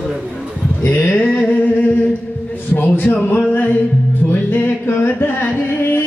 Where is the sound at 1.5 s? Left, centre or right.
Left.